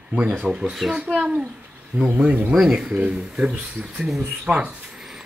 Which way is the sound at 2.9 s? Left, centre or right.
Right.